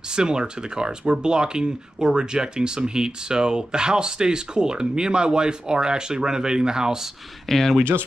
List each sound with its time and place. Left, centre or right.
0.1 s speech: centre
7.4 s speech: centre